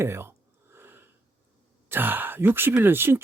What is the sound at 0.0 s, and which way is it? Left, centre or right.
Speech, right.